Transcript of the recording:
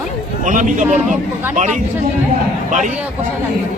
অনামিকা বর্মন। বাড়ি? বাড়ি? গোসাইরহাট।